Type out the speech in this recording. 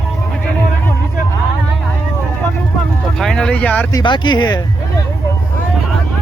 તો ફાઇનલી જે આરતી બાકી છે.